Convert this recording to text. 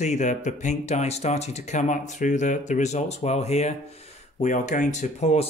See the pink dye starting to come up through the results well here. We are going to pause.